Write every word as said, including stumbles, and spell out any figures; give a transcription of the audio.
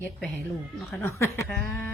เฮ็ดไปให้ลูกเนาะค่ะเนาะค่ะ